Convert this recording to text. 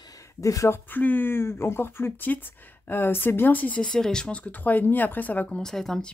Des fleurs encore plus petites, c'est bien si c'est serré. Je pense que 3,5 après, ça va commencer à être un petit